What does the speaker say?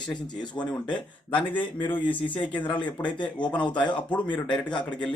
Registration చేసుకొని ఉంటే దానికి మీరు ఈ CCI కేంద్రాలు ఎప్పుడైతే ఓపెన్ అవుతాయో అప్పుడు మీరు డైరెక్ట్గా అక్కడికి వెళ్ళి.